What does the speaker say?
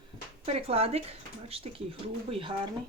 Перекладик, бачите, такий грубий, гарний.